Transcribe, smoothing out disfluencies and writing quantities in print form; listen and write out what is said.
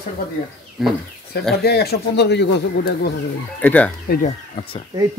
115 KG গোটা গোছ আছে। এটা? এটা। আচ্ছা। এই।